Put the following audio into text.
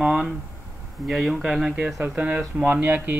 या यूँ कह लें कि सल्तनत उस्मानिया की।